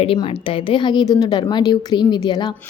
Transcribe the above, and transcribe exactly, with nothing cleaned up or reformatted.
Ready ಮಾಡ್ತಾ ಇದ್ದೆ. ಹಾಗೆ ಇದೊಂದು derma due cream ಇದೆಯಲ್ಲ.